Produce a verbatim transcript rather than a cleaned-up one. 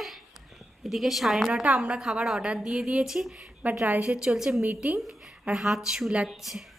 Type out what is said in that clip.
এদিকে সাড়ে নটা, আমরা খাবার অর্ডার দিয়ে দিয়েছি, বাট রাজেশের চলছে মিটিং আর হাত শুলাচ্ছে।